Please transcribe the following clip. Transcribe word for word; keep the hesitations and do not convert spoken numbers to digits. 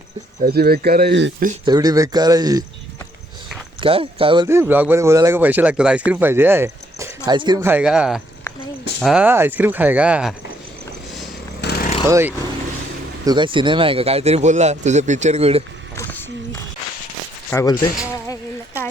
अशी बेकार आहे, एवढी बेकार आहे. काय काय बोलते? ब्लॉगमध्ये बोलायला का पैसे लागतात? आईस्क्रीम पाहिजे आहे? आईस्क्रीम खाय का? हा, आईस्क्रीम खाय का? होय, तू काय सिनेमा आहे का? काहीतरी बोलला तुझं पिक्चर गुड. काय बोलते? काय?